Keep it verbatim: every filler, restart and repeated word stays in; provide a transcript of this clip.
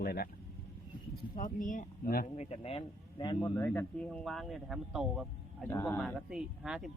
เลยแหละ รอบนี้ นะ ผมก็จะแน่นแน่นหมดเลยจากที่ว่างๆเนี่ยแต่ให้มันโตแบบอายุประมาณก็สี่ห้าสิบ